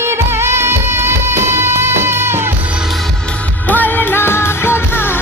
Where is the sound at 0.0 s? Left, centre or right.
Right.